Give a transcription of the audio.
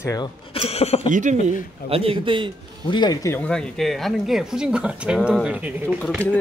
이름이 아니 근데 우리가 이렇게 영상 이렇게 하는 게 후진 것 같아, 행동들이. 좀 그렇긴.